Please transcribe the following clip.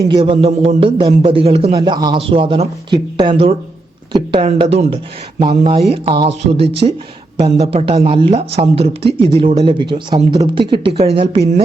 ലൈംഗിക ബന്ധം കൊണ്ട് ദമ്പതികൾക്ക് നല്ല ആസ്വാദനം കിട്ടേണ്ടതുണ്ട്. നന്നായി ആസ്വദിച്ച് ബന്ധപ്പെട്ട നല്ല സംതൃപ്തി ഇതിലൂടെ ലഭിക്കും. സംതൃപ്തി കിട്ടിക്കഴിഞ്ഞാൽ പിന്നെ